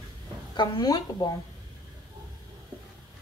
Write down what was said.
Fica muito bom.